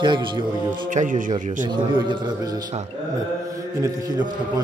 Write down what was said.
Και Άγιος Γεώργιος. Και Άγιος Γεώργιος. Έχει δύο Αγία Τράπεζες. Ναι. Είναι το